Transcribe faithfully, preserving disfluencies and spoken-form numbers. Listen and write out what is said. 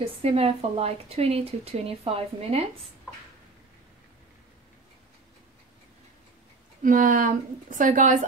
To simmer for like twenty to twenty-five minutes. Um, so guys,